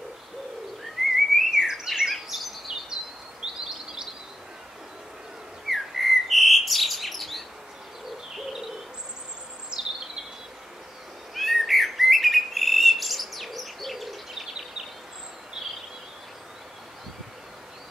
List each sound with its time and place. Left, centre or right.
1.1 s bird: centre
2.7 s bird vocalization: centre
3.6 s chirp: centre
5.7 s bird: centre
9.7 s bird vocalization: centre
11.3 s bird: centre